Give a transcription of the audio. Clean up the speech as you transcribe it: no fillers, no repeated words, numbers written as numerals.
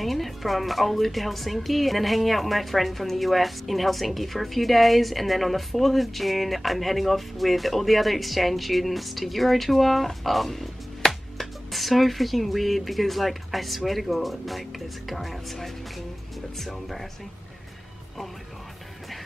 From Oulu to Helsinki, and then hanging out with my friend from the US in Helsinki for a few days, and then on the 4th of June I'm heading off with all the other exchange students to Eurotour. So freaking weird because, like, I swear to God, like, there's a guy outside freaking, that's so embarrassing. Oh my god.